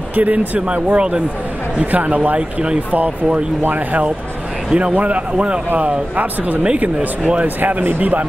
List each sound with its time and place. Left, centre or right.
0.1 s speech: right
0.7 s speech: right
3.6 s speech: right
4.7 s a man's voice: right
5.8 s speech: right
7.4 s speech: right